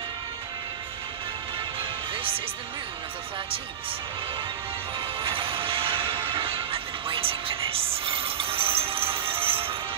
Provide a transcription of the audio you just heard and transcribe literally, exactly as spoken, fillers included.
This is the moon of the thirteenth. I've been waiting for this.